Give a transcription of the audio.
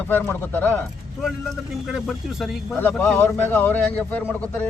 FIR ಮಾಡ್ಕೋತಾರ? ತೊಗೊಳ್ಳಿಲ್ಲ ಅಂದ್ರೆ ನಿಮ್ಮ ಕಡೆ ಬರ್ತೀವಿ ಸರ್ ಈಗ. ಅಲ್ಲಪ್ಪ, ಅವ್ರ ಮ್ಯಾಗ ಅವರೇ ಹೆಂಗ್ FIR ಮಾಡ್ಕೋತಾರೆ?